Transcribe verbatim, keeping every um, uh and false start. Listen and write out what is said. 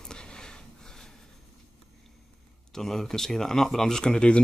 Don't know if you can see that or not, but I'm just gonna do the